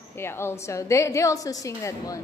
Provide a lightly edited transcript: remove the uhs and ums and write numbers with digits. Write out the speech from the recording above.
Yeah, also they also sing that one.